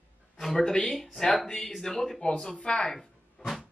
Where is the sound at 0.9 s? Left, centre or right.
Centre.